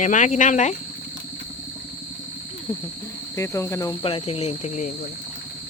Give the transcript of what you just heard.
มากินน้ำได้ ถือถุงขนมไปละเทงเลงเทงเลงพุ่นน่ะ.